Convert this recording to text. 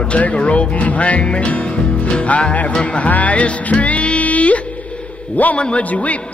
Take a rope and hang me high from the highest tree. Woman, would you weep?